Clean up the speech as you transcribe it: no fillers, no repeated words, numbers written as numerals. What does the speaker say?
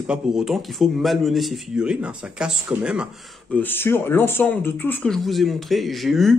C'est pas pour autant qu'il faut malmener ces figurines, hein, ça casse quand même. Sur l'ensemble de tout ce que je vous ai montré, j'ai eu